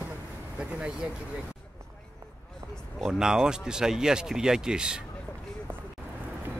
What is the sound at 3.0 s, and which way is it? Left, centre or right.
Speech, centre.